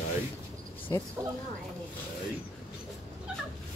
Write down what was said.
Sit.